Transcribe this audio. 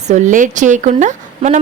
so late చేయకుండా మనం